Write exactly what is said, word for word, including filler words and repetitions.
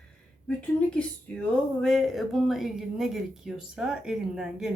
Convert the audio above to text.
Bütünlük istiyor ve bununla ilgili ne gerekiyorsa elinden gelen.